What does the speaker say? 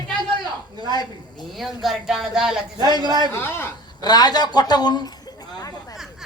நீயும் கரெக்டானதா எல்லாத்தையும். ஏய், இங்க வா இப்படி. ராஜா கொட்டகுன்.